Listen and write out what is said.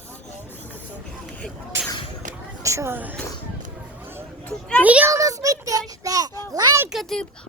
Videomuz bitti ve like atıp.